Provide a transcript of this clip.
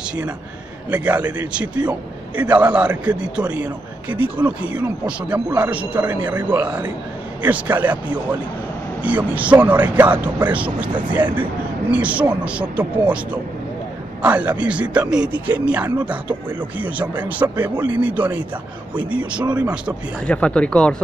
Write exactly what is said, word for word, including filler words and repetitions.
Medicina legale del C T O e dalla L A R C di Torino, che dicono che io non posso deambulare su terreni irregolari e scale a pioli. Io mi sono recato presso queste aziende, mi sono sottoposto alla visita medica e mi hanno dato quello che io già ben sapevo, l'inidoneità. Quindi io sono rimasto a piedi. Ha già fatto ricorso?